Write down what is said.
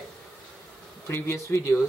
Previous videos.